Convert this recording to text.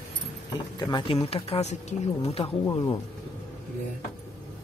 Eita, mas tem muita casa aqui, João. Muita rua, João. É.